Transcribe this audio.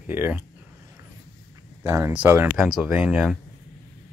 Here, down in southern Pennsylvania.